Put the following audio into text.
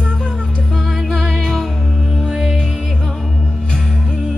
I will have to find my own way home.